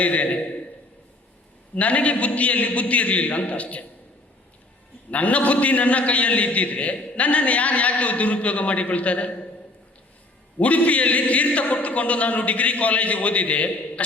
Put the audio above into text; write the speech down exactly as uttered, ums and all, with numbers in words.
ಇದ್ದೇನೆ. ನನಗೆ ಬುದ್ಧಿಯಲ್ಲಿ ಬುದ್ಧಿ ಇರಲಿಲ್ಲ ಅಂತ ಅಷ್ಟೇ. ನನ್ನ ಬುದ್ಧಿ ನನ್ನ ಕೈಯಲ್ಲಿ ಇದ್ದಿದ್ರೆ ನನ್ನನ್ನು ಯಾರು ಯಾಕೆ ದುರುಪಯೋಗ ಮಾಡಿಕೊಳ್ತಾರೆ? ಉಡುಪಿಯಲ್ಲಿ ತೀರ್ಥ ಕೊಟ್ಟುಕೊಂಡು ನಾನು ಡಿಗ್ರಿ ಕಾಲೇಜಿಗೆ ಓದಿದೆ.